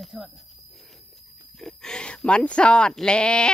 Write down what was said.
มันสอดแล้